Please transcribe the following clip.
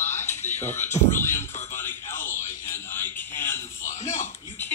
They are a beryllium carbonic alloy, and I can fly. No, you can't.